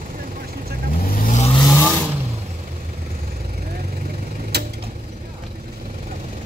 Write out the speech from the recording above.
Właśnie czekam.